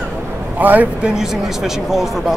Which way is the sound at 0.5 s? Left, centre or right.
Right.